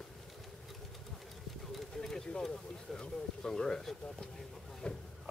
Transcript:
It's on grass.